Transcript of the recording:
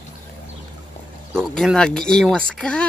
Okay, nag-iwas ka.